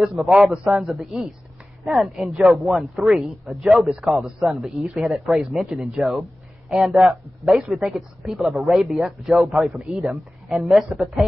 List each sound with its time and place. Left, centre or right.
0.1 s a man's voice: centre
10.9 s a man's voice: centre